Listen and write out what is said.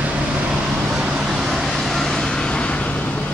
(no speech)